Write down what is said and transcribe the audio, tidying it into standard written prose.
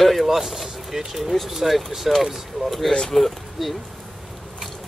Your licenses in future, you've saved yourselves a lot of grief. Then.